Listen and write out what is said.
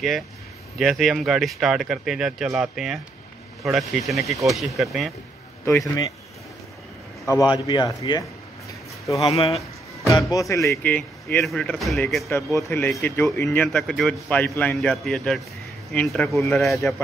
है। जैसे हम गाड़ी स्टार्ट करते हैं या चलाते हैं, थोड़ा खींचने की कोशिश करते हैं तो इसमें आवाज़ भी आती है। तो हम टर्बो से लेके एयर फिल्टर से लेके टर्बो से लेके जो इंजन तक जो पाइपलाइन जाती है, जब इंटरकूलर है या।